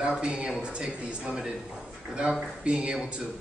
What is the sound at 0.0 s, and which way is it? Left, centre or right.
A man's voice, right.